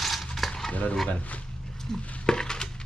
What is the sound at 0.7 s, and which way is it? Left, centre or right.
Speech, left.